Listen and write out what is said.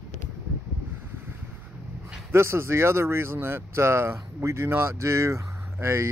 This is the other reason that we do not do a